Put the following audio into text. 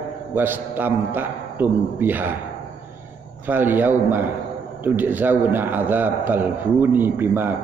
wastamta'tum biha fal yauma tujzauna adzabal huni bima.